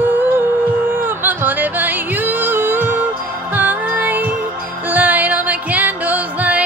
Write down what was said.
I'm haunted by you. I light all my candles, light.